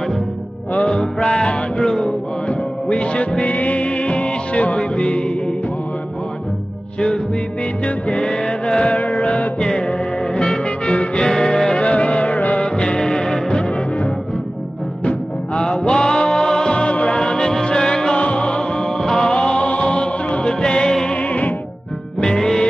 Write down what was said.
A bride and groom, we should be, should we be? Should we be together again, together again? I walk round in circles all through the day.